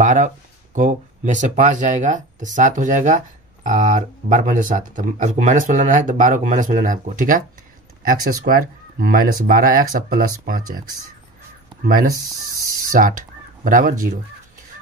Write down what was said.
12 को में से 5 जाएगा तो 7 हो जाएगा और 12 5 7, तो आपको माइनस में लेना है तो 12 को माइनस में लेना है आपको, ठीक है। X square minus 12x और plus 5x minus 60 बराबर 0।